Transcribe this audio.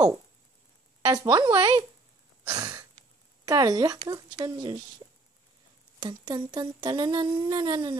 That's one way. God, dun dun dun dun dun dun dun dun.